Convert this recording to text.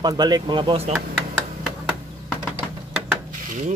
Pagbalik mga boss, no.